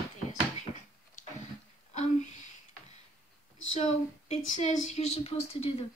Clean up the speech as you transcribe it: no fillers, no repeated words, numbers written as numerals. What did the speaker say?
Thing is up here. So it says you're supposed to do the